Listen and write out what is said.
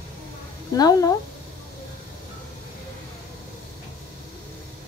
Não, não.